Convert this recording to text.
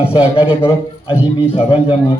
सहकार्य करो अशी मी सर्वांच्या.